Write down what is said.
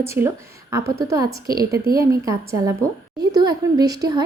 ছিল। আপাতত আজকে এটা দিয়ে আমি কাজ চালাবো, যেহেতু এখন বৃষ্টি হয়।